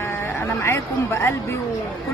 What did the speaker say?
أنا معاكم بقلبي وكل.